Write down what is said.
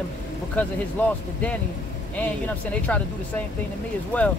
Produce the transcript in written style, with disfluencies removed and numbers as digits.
Because of his loss to Danny. And you know what I'm saying, they try to do the same thing to me as well.